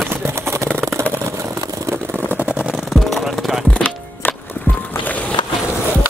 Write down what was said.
Run guy.